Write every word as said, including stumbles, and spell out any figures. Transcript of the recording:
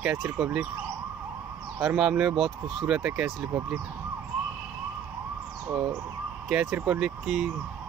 Check Republic हर मामले में बहुत खूबसूरत है चेक रिपब्लिक। और चेक रिपब्लिक की।